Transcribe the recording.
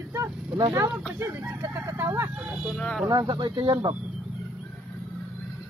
Wala sa Nawag pa siya, nagkakatawa. Wala sa kay kayan ba?